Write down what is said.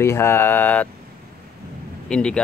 Lihat indikator.